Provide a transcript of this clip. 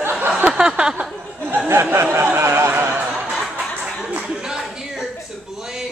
We're not here to blame.